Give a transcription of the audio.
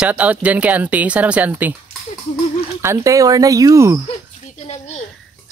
Shout out dyan kay Auntie. Sana ba si Auntie? Auntie, where na you? Dito na mi.